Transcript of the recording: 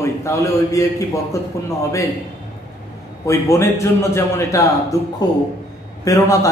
তাহলে ওই বিয়ে কি বরকতপূর্ণ হবে? ওই বোনের জন্য যেমন এটা দুঃখ প্রেরণা।